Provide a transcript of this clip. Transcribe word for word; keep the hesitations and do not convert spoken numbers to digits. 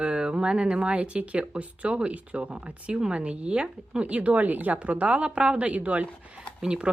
У мене немає тільки ось цього і цього, а ці у мене є. Ну, ідолі я продала, правда, ідоль мені просто.